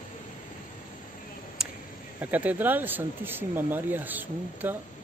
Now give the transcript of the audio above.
La Catedral Santissima Maria Assunta.